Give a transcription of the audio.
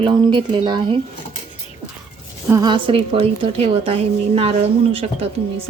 लावून घेतलेला आहे. हा श्रीफळ इथं ठेवत आहे मी, नारळ म्हणू शकता तुम्ही.